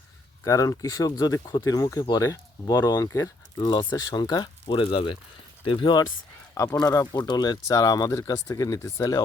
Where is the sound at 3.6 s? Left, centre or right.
Left.